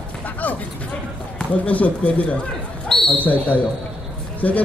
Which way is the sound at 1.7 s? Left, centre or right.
Left.